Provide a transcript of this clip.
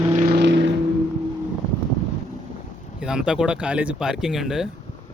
ఇదంతా కూడా college parking అండి.